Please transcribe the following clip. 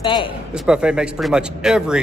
This buffet makes pretty much every